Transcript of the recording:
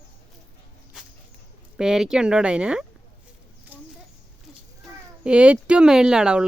പേരയ്ക്ക ഉണ്ടോടാ അതിന്? ഏറ്റവും മേളിലാടാ ഉള്ളത്.